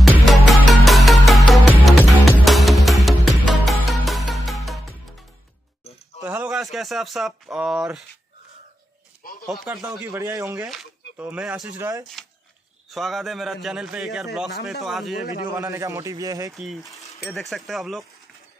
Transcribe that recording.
तो hello guys, कैसे आप सब? और होप करता हूँ कि बढ़िया ही होंगे। तो मैं आशीष रॉय, स्वागत है मेरा चैनल पे AKR blogs पे। तो आज ये वीडियो बनाने का मोटिव ये है कि ये देख सकते हो आप लोग।